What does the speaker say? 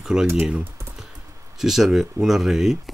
Alieno. Ci serve un array.